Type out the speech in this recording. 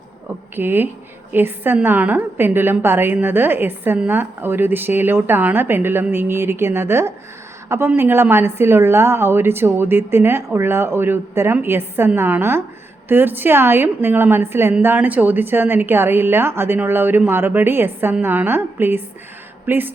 Okay, yes എന്നാണ് pendulum പറയുന്നത്. Yes എന്ന ഒരു ദിശയിലോട്ടാണ് പെൻഡുലം നീങ്ങിയിരിക്കുന്നത്. അപ്പം നിങ്ങളെ മനസ്സിലുള്ള ആ ഒരു ചോദ്യത്തിന് ഉള്ള ഒരു ഉത്തരം യെസ് എന്നാണ്. തീർച്ചയായും നിങ്ങളെ മനസ്സിൽ എന്താണ് ചോദിച്ചതെന്ന് എനിക്കറിയില്ല. അതിനുള്ള ഒരു മറുപടി യെസ് എന്നാണ്. Please please.